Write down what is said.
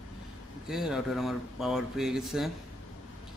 ওকে, router আমার পাওয়ার পেয়ে গেছে।